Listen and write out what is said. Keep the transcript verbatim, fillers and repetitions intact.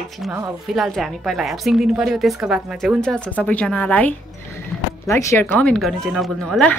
एकछिनमा हो। अब फिलहाल चाहिँ हामी पहिला ह्याप्सिङ दिनु पऱ्यो, त्यसको बादमा चाहिँ हुन्छ। सो सबैजनालाई like, share, comment गर्नु चाहिँ नभुल्नु होला।